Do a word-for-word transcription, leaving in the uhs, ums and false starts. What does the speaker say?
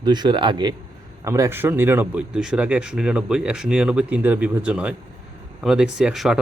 দুইশোর আগে আমরা একশো নিরানব্বই, দুইশোর আগে একশো নিরানব্বই, একশো নিরানব্বই তিন দ্বারা বিভাজ্য নয়। আমরা দেখছি একশো।